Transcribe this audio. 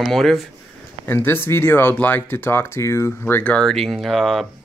Automotive. In this video I would like to talk to you regarding